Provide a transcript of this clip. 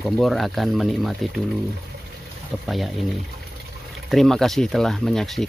Kombor akan menikmati dulu pepaya ini. Terima kasih telah menyaksikan.